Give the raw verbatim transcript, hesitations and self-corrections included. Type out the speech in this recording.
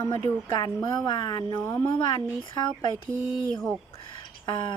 มาดูกันเมื่อวานเนาะเมื่อวานนี้เข้าไปที่หก